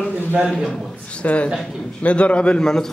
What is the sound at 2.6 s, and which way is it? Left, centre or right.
Speech, centre.